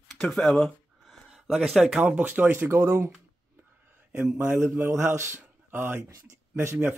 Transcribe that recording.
Took forever. Like I said, comic book store I used to go to, and when I lived in my old house, he messaged me on